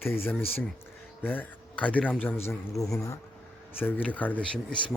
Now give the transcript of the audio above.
Teyzemizin ve Kadir amcamızın ruhuna sevgili kardeşim İsmail.